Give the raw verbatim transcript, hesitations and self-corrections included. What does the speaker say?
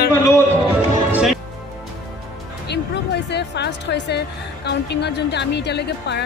Improve হৈছে, fast হৈছে কাউণ্টিঙত, যোনটো আমি এতিয়ালৈকে পাৰা।